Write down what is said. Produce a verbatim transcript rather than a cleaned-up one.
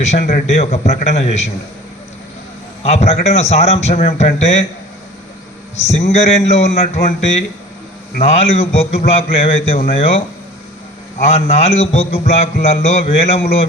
కిషన్ రెడ్డి ఒక ప్రకటన చేసిండు. ఆ ప్రకటన సారాంశం ఏమిటంటే, సింగరేణిలో ఉన్నటువంటి నాలుగు బొగ్గు బ్లాకులు ఏవైతే ఉన్నాయో ఆ నాలుగు బొగ్గు బ్లాకులలో వేలంలో.